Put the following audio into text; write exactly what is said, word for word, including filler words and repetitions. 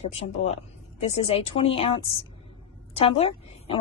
Description below. This is a twenty ounce tumbler, and